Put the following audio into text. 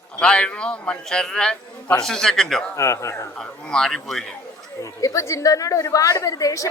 അതായിരുന്നു മനുഷ്യരുടെ ഫസ്റ്റ് സെക്കൻഡോ. അത് മാറിപ്പോയില്ലേ. ഇപ്പൊ ജിന്റോനോട് ഒരുപാട് പേര് ദേഷ്യം.